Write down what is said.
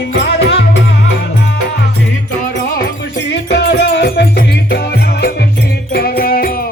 મારા વાલા. સીતારામ સીતારામ સીતારામ સીતારામ.